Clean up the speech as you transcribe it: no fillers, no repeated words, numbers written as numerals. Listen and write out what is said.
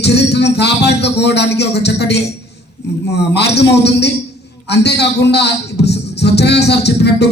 చరిత్రను కాపాడుకోవడానికి ఒక చక్కటి మార్గం అవుతుంది. అంతేకాకుండా ఇప్పుడు సత్యనారాయణ సార్ చెప్పినట్టు.